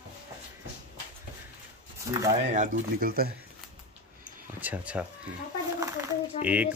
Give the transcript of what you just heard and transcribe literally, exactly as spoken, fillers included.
ये गाय है, यहाँ दूध निकलता है। अच्छा अच्छा, एक।